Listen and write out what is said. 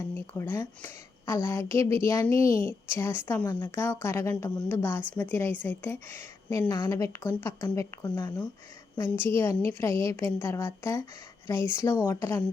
అన్నీ కూడా. అలాగే బిర్యానీ చేస్తామనగా ఒక అరగంట ముందు బాస్మతి రైస్ అయితే నేను నానబెట్టుకొని పక్కన పెట్టుకున్నాను. మంచిగా ఇవన్నీ ఫ్రై అయిపోయిన తర్వాత రైస్లో వాటర్.